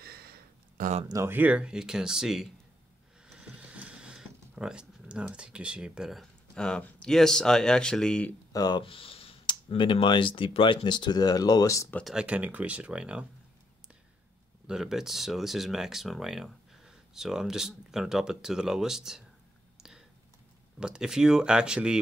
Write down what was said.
Now here you can see, right now I think you see it better. Yes, I actually minimized the brightness to the lowest, but I can increase it right now a little bit. So this is maximum right now. So I'm just gonna drop it to the lowest. But if you actually